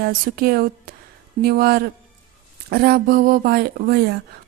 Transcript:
सुखे निवारा भव भया.